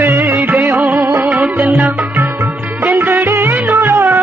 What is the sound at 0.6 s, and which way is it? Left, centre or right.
Music, centre.